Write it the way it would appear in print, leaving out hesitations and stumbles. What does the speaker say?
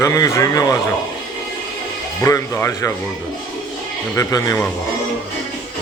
대한민국에서 유명하죠. 브랜드 아시아 골드 대표님하고.